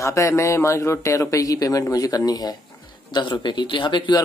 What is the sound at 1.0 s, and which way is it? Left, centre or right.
Speech, left.